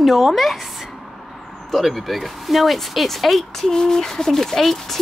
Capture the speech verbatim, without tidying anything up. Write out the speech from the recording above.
Enormous. Thought it'd be bigger. No, it's it's eighty, I think it's eighty.